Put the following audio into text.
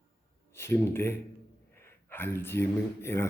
Şimdi Halilciğimin en